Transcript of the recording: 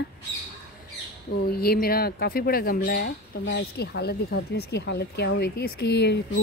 तो ये मेरा काफ़ी बड़ा गमला है, तो मैं इसकी हालत दिखाती हूँ, इसकी हालत क्या हुई थी। इसकी।